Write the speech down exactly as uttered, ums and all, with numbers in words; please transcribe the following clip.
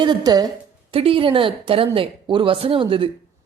வேதத்தை திடீரென திறந்தேன். ஒரு வசனம் வந்தது.